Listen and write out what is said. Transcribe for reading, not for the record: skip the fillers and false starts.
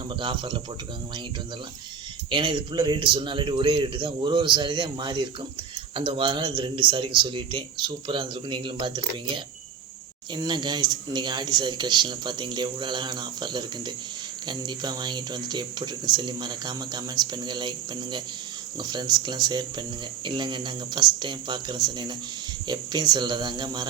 நமக்கு ஆஃபரில் போட்டிருக்காங்க, வாங்கிட்டு வந்துடலாம். ஏன்னா இது ஃபுல்லாக ரேட்டு சொன்னால் ஆல்ரெடி ஒரே ரேட்டு தான், ஒரு ஒரு சாரி தான் மாறி இருக்கும். அதனால் இந்த ரெண்டு சாரிக்கும் சொல்லிட்டேன். சூப்பராக இருந்திருக்கும், நீங்களும் பார்த்துருப்பீங்க. என்ன காய்ஸ், இன்றைக்கி ஆடி சாரி கலெக்ஷனில் பார்த்தீங்களே எவ்வளோ அழகான ஆஃபரில் இருக்குன்ட்டு. கண்டிப்பாக வாங்கிட்டு வந்துட்டு எப்படி இருக்குன்னு சொல்லி மறக்காமல் கமெண்ட்ஸ் பண்ணுங்கள், லைக் பண்ணுங்கள், உங்கள் ஃப்ரெண்ட்ஸ்க்கெலாம் ஷேர் பண்ணுங்கள். இல்லைங்க நாங்கள் ஃபஸ்ட் டைம் பார்க்குறோம் சொன்னீங்கன்னா எப்பயும் சொல்கிறதாங்க.